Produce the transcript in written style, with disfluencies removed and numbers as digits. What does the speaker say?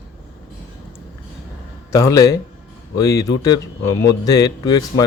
তাহলে ওই রুটের মধ্যে 2x।